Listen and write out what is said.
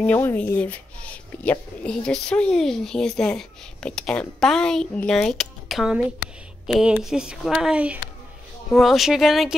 No where we live. But yep, he just he has that. But bye, like, comment, and subscribe. Or else you're gonna get.